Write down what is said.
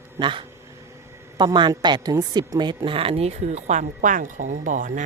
นะ ประมาณ 8-10 เมตรนะคะอันนี้คือความกว้างของบ่อน้ำ